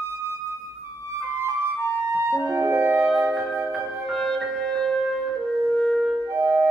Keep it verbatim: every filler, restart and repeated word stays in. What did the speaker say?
(no speech)